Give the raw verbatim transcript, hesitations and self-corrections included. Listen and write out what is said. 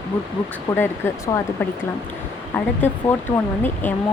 Book books கூட இருக்குது. So அது படிக்கலாம். அடுத்து ஃபோர்த் ஒன் வந்து எமோ.